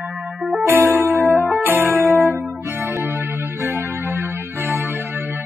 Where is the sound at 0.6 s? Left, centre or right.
Right.